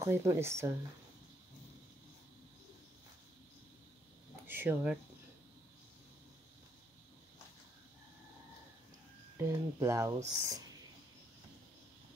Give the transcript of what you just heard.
Okay, itong isa. Short and blouse.